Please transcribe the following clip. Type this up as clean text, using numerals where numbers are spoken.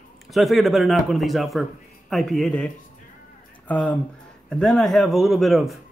So I figured I better knock one of these out for IPA day. And then I have a little bit of